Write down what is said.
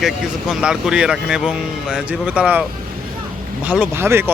কিছুক্ষণ দাঁড় করিয়ে রাখেন এবং যেভাবে তারা ভালোভাবে।